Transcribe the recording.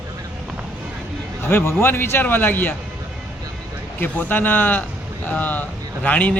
હવે ભગવાન વિચારવા લાગ્યા કે પોતાના રાણીને.